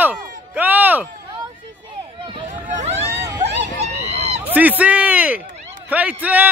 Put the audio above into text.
Go! CC! Clayton!